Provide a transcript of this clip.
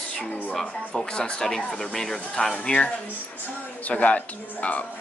To focus on studying for the remainder of the time I'm here. So I got